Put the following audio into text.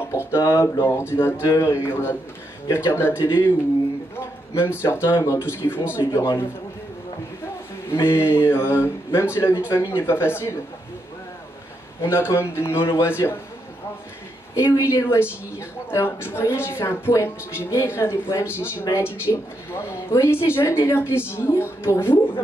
Portable, leur ordinateur, et ils regardent la télé ou même certains, ben, tout ce qu'ils font, c'est lire un livre. Mais même si la vie de famille n'est pas facile, on a quand même nos loisirs. Et oui, les loisirs. Alors, je vous préviens, j'ai fait un poème, parce que j'aime bien écrire des poèmes, c'est une maladie que j'ai. Voyez ces jeunes et leur plaisir, pour vous.